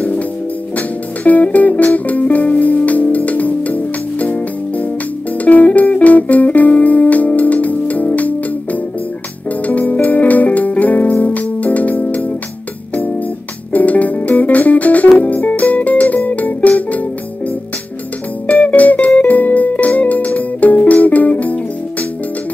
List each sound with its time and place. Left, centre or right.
0.7 s music: left
13.7 s music: left
18.5 s music: left